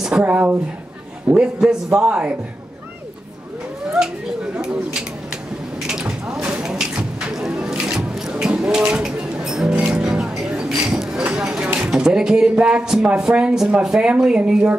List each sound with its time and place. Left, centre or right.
0.2 s speech: right
1.3 s a man's voice: centre
4.0 s a man's voice: centre
5.9 s a sound: centre
9.7 s a man's voice: centre